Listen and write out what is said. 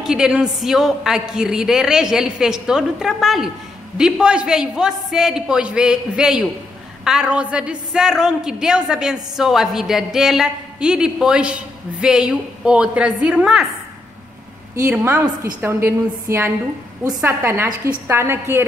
Que denunciou a querida Hereja, ele fez todo o trabalho. Depois veio você, depois veio a Rosa de Saron, que Deus abençoa a vida dela, e depois veio outras irmãs. Irmãos que estão denunciando o Satanás que está na